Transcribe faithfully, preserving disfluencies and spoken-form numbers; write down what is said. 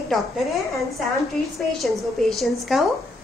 Doctor है and Sam treats patients, वो patients का।